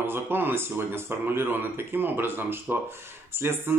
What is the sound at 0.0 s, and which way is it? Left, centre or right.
Speech, right.